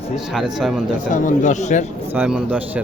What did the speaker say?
6.5 মন ধরছেন। 6 মণ 10 সের। 6 মন 10 সের।